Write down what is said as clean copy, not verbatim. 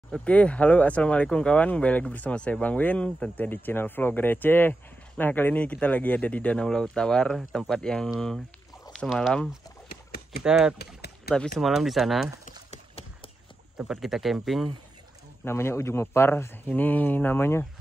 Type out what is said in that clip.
Oke, halo, assalamualaikum kawan. Kembali lagi bersama saya Bang Win, tentunya di channel Vlog Receh. Nah, kali ini kita lagi ada di Danau Laut Tawar, tempat yang semalam kita, tapi semalam di sana tempat kita camping, namanya Ujung Mepar. Ini namanya.